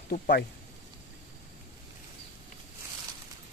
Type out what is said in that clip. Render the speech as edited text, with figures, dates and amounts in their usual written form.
Tupai.